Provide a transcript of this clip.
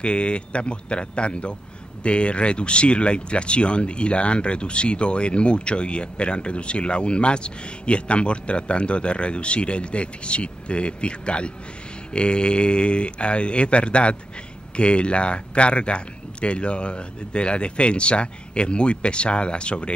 Que estamos tratando de reducir la inflación y la han reducido en mucho y esperan reducirla aún más, y estamos tratando de reducir el déficit fiscal. Es verdad que la carga de la defensa es muy pesada sobre